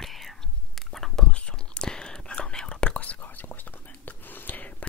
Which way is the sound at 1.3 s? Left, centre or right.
Left.